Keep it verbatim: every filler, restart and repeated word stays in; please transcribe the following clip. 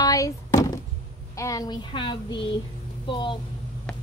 Eyes, and we have the full.